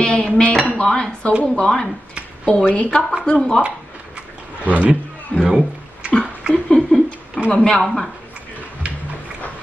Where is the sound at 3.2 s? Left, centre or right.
Centre.